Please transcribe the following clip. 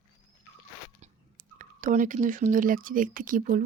তো অনেক কিন্তু সুন্দর লাগছে দেখতে, কি বলবো।